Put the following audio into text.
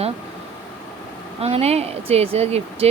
അങ്ങനെ ചേച്ചിയുടെ ഗിഫ്റ്റ്.